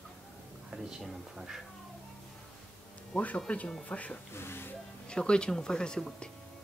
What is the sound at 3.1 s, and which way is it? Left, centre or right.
Speech, left.